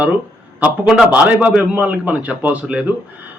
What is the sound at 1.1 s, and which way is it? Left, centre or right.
A man's voice, centre.